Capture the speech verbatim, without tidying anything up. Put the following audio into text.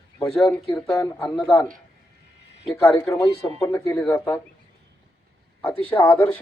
भजन, कीर्तन, अन्नदान हे कार्यक्रमही संपन्न केले जातात. अतिशय आदर्श.